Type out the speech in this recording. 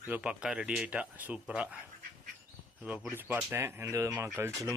இப்போ பக்கா ரெடி ஆகிட்டா சூப்பராக. இப்போ பிடிச்சி பார்த்தேன், எந்த விதமான கழிச்சலும்.